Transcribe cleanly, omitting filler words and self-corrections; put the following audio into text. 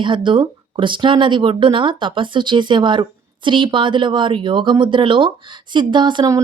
హద్దు కృష్ణానది ఒడ్డున తపస్సు చేసేవారు. శ్రీపాదుల వారు యోగముద్రలో సిద్ధాసనం.